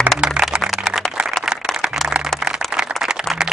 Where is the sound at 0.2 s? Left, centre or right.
Centre.